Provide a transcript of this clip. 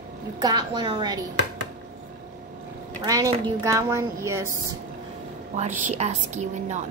You got one already. Brandon, you got one? Yes. Why did she ask you and not